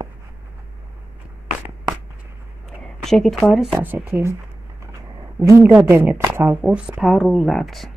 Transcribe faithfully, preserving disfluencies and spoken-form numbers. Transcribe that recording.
შეკითხვა არის ასეთი. ვინ გადევნებთ თვალყურს ფარულად?